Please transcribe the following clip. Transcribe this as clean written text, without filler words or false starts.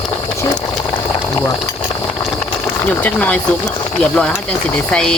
ชึบบวบ ยกจักหน่อยสุกเนาะเรียบร้อยเฮาจังสิได้ใส่